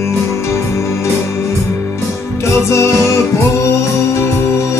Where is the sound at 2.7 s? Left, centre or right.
Left.